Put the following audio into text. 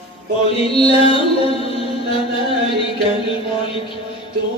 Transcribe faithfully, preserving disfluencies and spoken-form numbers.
قل اللهم مالك الملك.